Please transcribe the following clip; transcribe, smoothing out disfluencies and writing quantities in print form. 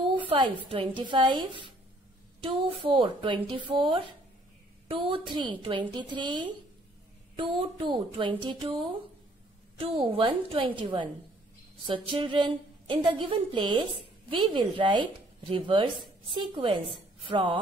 2 5 25, 2 4 24, 2 3 23, 2 2 22, 2 1 21. So children, in the given place, we will write reverse sequence from